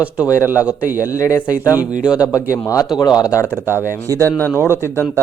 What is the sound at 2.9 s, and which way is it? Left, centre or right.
Speech, left.